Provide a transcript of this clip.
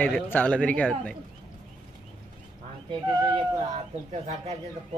चावला तरी काय होत नाही. आमच्या इथे एक तुमच्यासारखा.